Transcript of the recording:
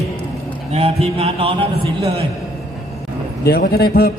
นะทีมงานนอนนาฏศิลป์เลย เดี๋ยวก็จะได้เพิ่ม